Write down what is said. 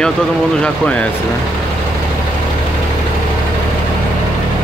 Todo mundo já conhece, né?